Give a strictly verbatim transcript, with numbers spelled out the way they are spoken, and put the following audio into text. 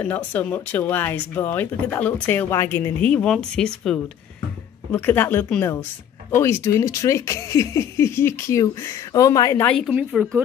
Not so much a wise boy. Look at that little tail wagging, and he wants his food. Look at that little nose. Oh, he's doing a trick. You're cute. Oh my, now you're coming for a cuddle.